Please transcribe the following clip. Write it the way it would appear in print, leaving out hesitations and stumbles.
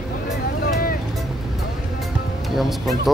Y vamos con todo.